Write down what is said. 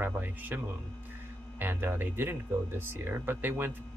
Rabbi Shimon. And they didn't go this year, but they went.